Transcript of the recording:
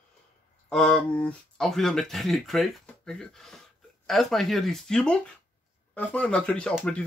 Auch wieder mit Daniel Craig. Erstmal hier die Steelbook. Erstmal natürlich auch mit